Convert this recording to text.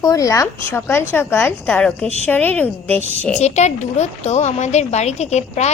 পড়লাম সকাল সকাল তারকেশ্বরের উদ্দেশ্যে, যেটার দূরত্ব আমাদের বাড়ি থেকে প্রায়